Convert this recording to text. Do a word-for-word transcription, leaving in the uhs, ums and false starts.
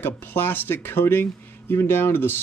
A plastic coating, even down to the